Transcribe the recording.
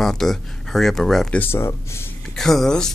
About to hurry up and wrap this up because